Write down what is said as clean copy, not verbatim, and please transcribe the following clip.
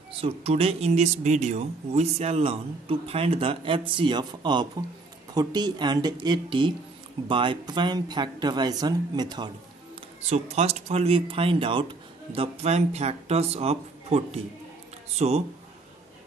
So today in this video we shall learn to find the HCF of 40 and 80 by prime factorization method. So first of all we find out the prime factors of 40. So